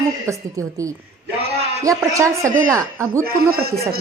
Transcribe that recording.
उपस्थिती होती. या प्रचार सभेला अभूतपूर्व प्रतिसाद.